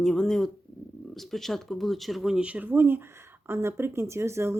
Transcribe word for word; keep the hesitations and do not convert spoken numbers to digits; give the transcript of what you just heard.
Вони от спочатку були червоні-червоні, а наприкінці ось.